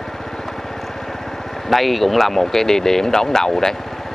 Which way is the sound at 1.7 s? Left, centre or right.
Centre.